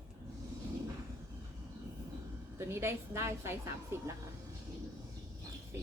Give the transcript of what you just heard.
ตัวนี้ได้ไซส์30นะคะ